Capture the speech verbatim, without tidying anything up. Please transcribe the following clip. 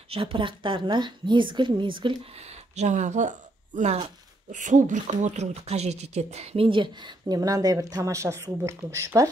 Жапырақтарына мезгіл мезгіл жаңағы мына су бүркіп отыруды қажет етеді. Менде міне мынандай бір тамаша су бүркігіш бар.